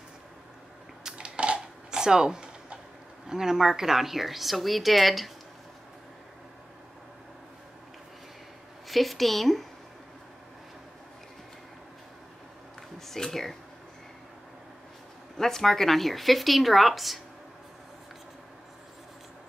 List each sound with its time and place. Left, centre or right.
1.1 s a sound: right
1.9 s a sound: centre
3.3 s a woman's voice: centre
8.8 s a woman's voice: centre
13.1 s speech: centre
15.3 s a woman's voice: centre